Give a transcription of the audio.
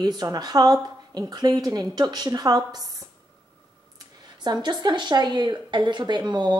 Used on a hob, including induction hobs. So I'm just going to show you a little bit more.